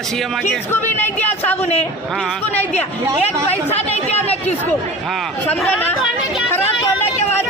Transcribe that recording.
CM आके? किसको भी नहीं दिया साहब ने। किसको नहीं दिया, एक पैसा नहीं दिया ना किसको। समझा ना? खराब तोड़ने के बाद।